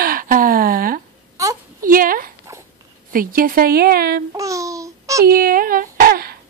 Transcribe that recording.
Yeah. Say yes, I am. Yeah.